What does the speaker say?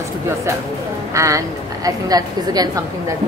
With yourself. And I think that is again something that